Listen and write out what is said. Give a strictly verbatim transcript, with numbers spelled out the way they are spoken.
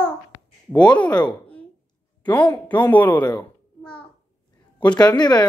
Bore हो रहे हो? क्यों क्यों बोर हो रहे हो? कुछ कर नहीं रहे।